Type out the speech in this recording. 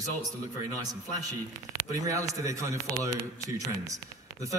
Results that look very nice and flashy, but in reality they kind of follow two trends. The